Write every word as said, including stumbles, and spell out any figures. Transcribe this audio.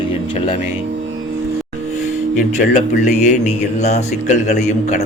என் செல்லமே, என் செல்ல பிள்ளையே, நீ எல்லா சிக்கல்களையும் கடந்து.